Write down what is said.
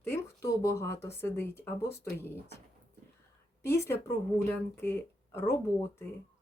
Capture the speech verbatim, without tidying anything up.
Тим, хто багато сидить або стоїть, після прогулянки, роботи.